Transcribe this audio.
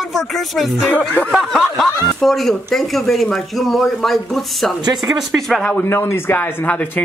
For Christmas, dude. For you, thank you very much. You my good son. Jason, give a speech about how we've known these guys and how they've changed.